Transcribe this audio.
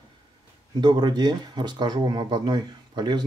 Добрый день, расскажу вам об одной полезной.